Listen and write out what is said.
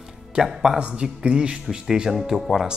Que a paz de Cristo esteja no teu coração.